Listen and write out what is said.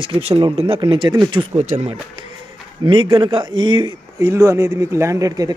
డిస్క్రిప్షన్లో ఉంటుంది, అక్కడి నుంచి అయితే మీరు చూసుకోవచ్చు అనమాట. మీకు కనుక ఈ ఇల్లు అనేది మీకు ల్యాండ్ రేట్కి అయితే.